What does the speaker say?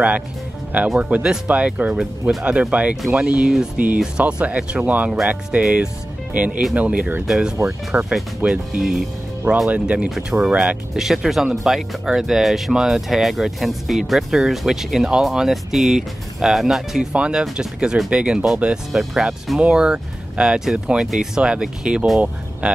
Rack work with this bike or with other bike, you want to use the Salsa Extra Long rack stays in 8mm. Those work perfect with the Rollin Demi-Patour rack. The shifters on the bike are the Shimano Tiagra 10-speed brifters, which in all honesty, I'm not too fond of just because they're big and bulbous, but perhaps more to the point, they still have the cable